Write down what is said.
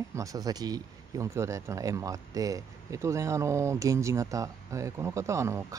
佐々木四兄弟との縁もあって、当然源氏方、この方は。